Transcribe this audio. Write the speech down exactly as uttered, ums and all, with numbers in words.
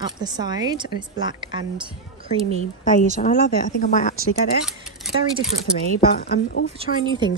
Up the side, and it's black and creamy beige, and I love it. I think I might actually get it. Very different for me, but I'm all for trying new things.